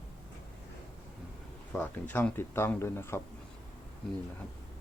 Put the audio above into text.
ฝากถึงช่างติดตั้งด้วยนะครับ นี่นะครับ